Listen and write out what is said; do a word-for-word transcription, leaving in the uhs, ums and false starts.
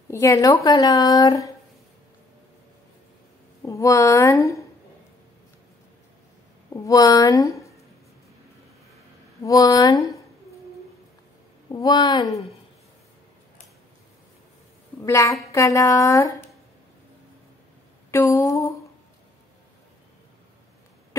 Yellow color, one, one, one, one. Black color, two.